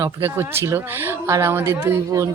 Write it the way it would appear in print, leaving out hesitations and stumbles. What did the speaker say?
অপেক্ষা করছিল। আর আমাদের দুই বোন।